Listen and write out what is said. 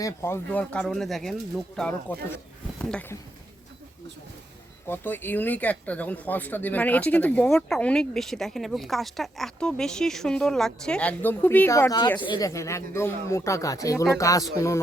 False দেওয়ার কারণে দেখেন লুকটা আরো কত দেখেন কত ইউনিক একটা, যখন ফলসটা দিবেন মানে এটা কিন্তু বহরটা অনেক বেশি দেখেন, এবং কাজটা এত বেশি সুন্দর লাগছে, খুবই একদম পিটা কাজ। গর্জিয়াস। এই দেখেন একদম মোটা কাজ, এগুলো কাজ কোনো।